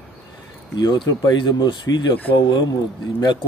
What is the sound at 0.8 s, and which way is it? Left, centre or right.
Speech, left.